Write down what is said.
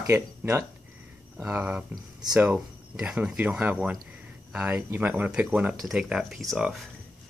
Nut. So definitely if you don't have one, you might want to pick one up to take that piece off.